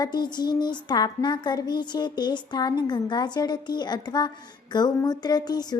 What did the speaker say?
ગણપતિજીની સ્થાપના કરવી છે તે સ્થાન ગંગાજળથી અથવા ગૌમૂત્રથી.